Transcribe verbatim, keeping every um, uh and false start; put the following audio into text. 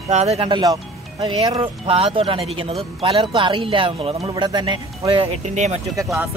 അത് കണ്ടല്ലോ, അത് വേറൊരു ഭാഗത്തോട്ടാണ് ഇരിക്കുന്നത്. പലർക്കും അറിയില്ല എന്നുള്ളത്. നമ്മളിവിടെ തന്നെ നമ്മൾ എട്ടിന്റെയും മറ്റൊക്കെ ക്ലാസ്.